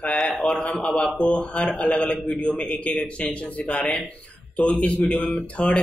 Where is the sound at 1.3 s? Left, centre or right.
Centre.